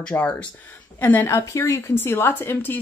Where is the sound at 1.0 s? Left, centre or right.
Left.